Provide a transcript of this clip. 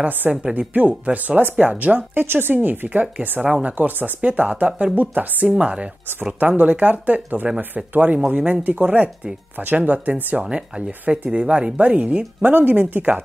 Sempre di più verso la spiaggia e ciò significa che sarà una corsa spietata per buttarsi in mare. Sfruttando le carte dovremo effettuare i movimenti corretti, facendo attenzione agli effetti dei vari barili, ma non dimenticate